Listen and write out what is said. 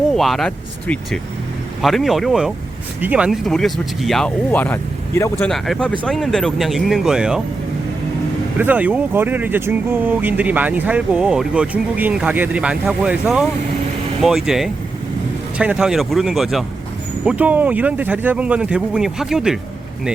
야오와랏 Street. 발음이 어려워요. 이게 맞는지도 모르겠어, 솔직히. 야오와랏이라고 저는 알파벳 써있는 대로 그냥 읽는 거예요. 그래서 요 거리를 이제 중국인들이 많이 살고 그리고 중국인 가게들이 많다고 해서 뭐 이제 차이나타운이라고 부르는 거죠. 보통 이런 데 자리 잡은 거는 대부분이 화교들. 네.